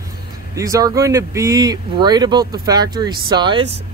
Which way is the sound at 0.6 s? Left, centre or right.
Centre.